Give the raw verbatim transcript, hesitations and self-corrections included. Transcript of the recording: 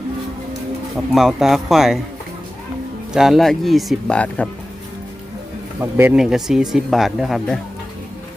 บักเมาตาควาย จานละยี่สิบบาทครับ บักเบนนี่ก็สี่สิบบาทนะครับเด้อ